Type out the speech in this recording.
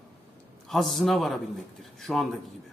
Hazzına varabilmektir. Şu andaki gibi.